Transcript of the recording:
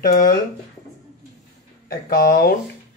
Account.